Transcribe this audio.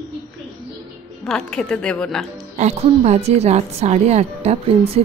ভাত খেতে দেব না। এখন বাজে রাত 8:30। প্রিন্সের।